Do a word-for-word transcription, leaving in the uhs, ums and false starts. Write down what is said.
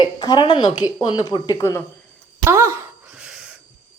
കരണം നോക്കി ഒന്ന് പൊട്ടിക്കുന്നു. ആ.